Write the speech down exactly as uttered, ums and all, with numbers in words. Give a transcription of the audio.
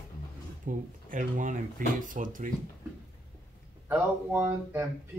Put L one and P four three. L one and P.